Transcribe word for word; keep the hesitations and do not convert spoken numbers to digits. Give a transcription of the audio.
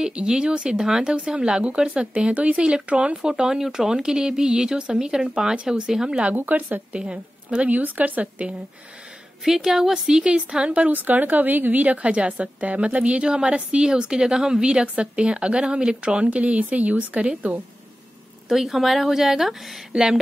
ये जो सिद्धांत है उसे हम लागू कर सकते हैं। तो इसे electron, photon, neutron के लिए भी ये जो समीकरण पांच है उसे हम लागू कर सकते हैं, मतलब यूज कर सकते हैं। फिर क्या हुआ, c के स्थान पर उस कण का वेग v रखा जा सकता है, मतलब ये जो हमारा c है उसके जगह हम v रख सकते हैं अगर हम इलेक्ट्रॉन के लिए इसे यूज करें तो। तो हमारा हो जाएगा लैम्डा।